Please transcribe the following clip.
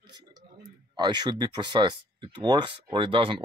I should be precise. It works or it doesn't.